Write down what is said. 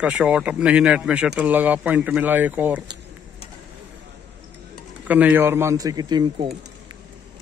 का शॉट अपने ही नेट में शटल लगा, पॉइंट मिला एक और कन्हैया और मानसी की टीम को।